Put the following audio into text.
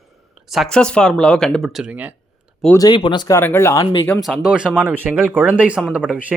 Success ஃபார்முலாவை கண்டுபிடிச்சிருவீங்க. பூஜை, புனஸ்காரங்கள், ஆன்மீகம், சந்தோஷமான விஷயங்கள், குழந்தை சம்மந்தப்பட்ட விஷயங்கள்.